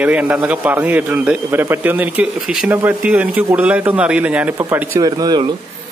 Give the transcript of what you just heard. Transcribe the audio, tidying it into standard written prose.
ചെയ്യണ്ടെന്നൊക്കെ പറഞ്ഞു കേട്ടിട്ടുണ്ട്. ഇവരെ പറ്റിയൊന്നും എനിക്ക് ഫിഷിനെ പറ്റി എനിക്ക് കൂടുതലായിട്ടൊന്നും അറിയില്ല, ഞാനിപ്പോൾ പഠിച്ചു വരുന്നതേ ഉള്ളൂ.